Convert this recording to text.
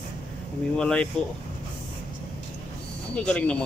Humiwalay po. Ang gagaling ng mga